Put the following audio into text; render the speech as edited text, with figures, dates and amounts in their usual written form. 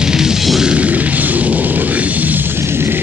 (no speech)